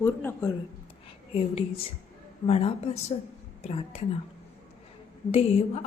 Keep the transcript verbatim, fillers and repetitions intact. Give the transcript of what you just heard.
पूर्ण करोत एवढीच मनापासून प्रार्थना. देव.